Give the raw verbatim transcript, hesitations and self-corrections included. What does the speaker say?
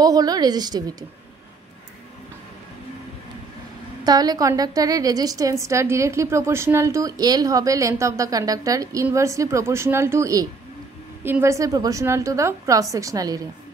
হলো resistivity. তাহলে কন্ডাক্টরের রেজিস্ট্যান্সটা directly proportional to এল হবে, length of the conductor, inversely proportional to A, inversely proportional to the cross sectional area.